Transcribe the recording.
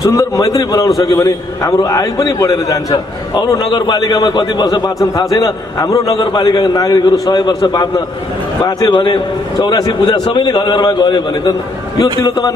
सुन्दर मैत्री बनाउन सक्यो भने हाम्रो आयु पनि बढेर जान्छ। अरू नगरपालिकामा कति वर्ष बाँच्छन् थाहा छैन, हाम्रो नगरपालिकाका नागरिकहरू 100 वर्ष बाँचे भने 84 पूजा सबैले घर घरमा गऱ्यो भने त यो तिलोत्तमा।